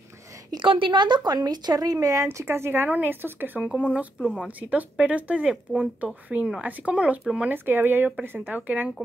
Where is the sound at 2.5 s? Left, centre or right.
Right.